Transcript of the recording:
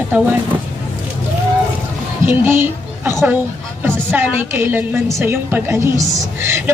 Katawan. Hindi ako masasanay kailanman sa iyong pag-alis. Na